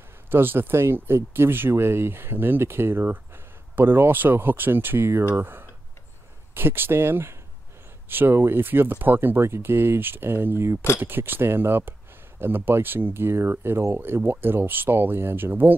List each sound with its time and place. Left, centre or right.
0.3 s speech: right